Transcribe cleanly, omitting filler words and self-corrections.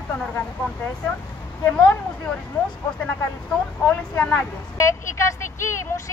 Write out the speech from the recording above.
Των οργανικών θέσεων και μόνιμους διορισμούς ώστε να καλυφθούν όλες οι ανάγκες. Εικαστική, μουσική.